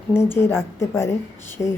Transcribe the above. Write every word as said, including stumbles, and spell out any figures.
যে রাখতে পারে সেই।